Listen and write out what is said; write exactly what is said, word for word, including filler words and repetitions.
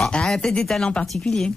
Ah, elle a peut-être des talents particuliers.